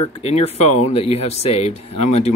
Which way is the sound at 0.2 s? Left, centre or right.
Left.